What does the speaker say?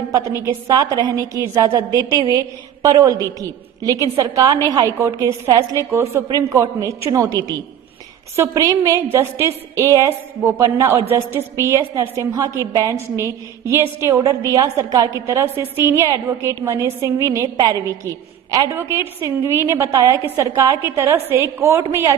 पत्नी के साथ रहने की इजाजत देते हुए परोल दी थी, लेकिन सरकार ने हाईकोर्ट के इस फैसले को सुप्रीम कोर्ट में चुनौती दी। सुप्रीम में justice AS Bopanna और justice PS Narasimha की बेंच ने ये स्टे ऑर्डर दिया। सरकार की तरफ से सीनियर एडवोकेट मनीष सिंघवी ने पैरवी की। एडवोकेट सिंघवी ने बताया कि सरकार की तरफ से कोर्ट में।